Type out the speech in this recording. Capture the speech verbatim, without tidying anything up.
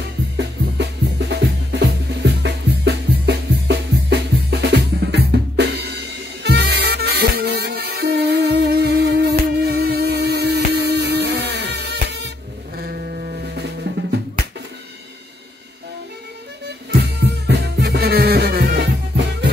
(no speech)